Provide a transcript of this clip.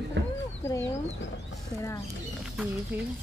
No creo. ¿Será? Sí, sí.